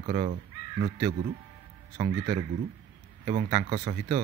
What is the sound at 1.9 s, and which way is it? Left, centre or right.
Speech, centre.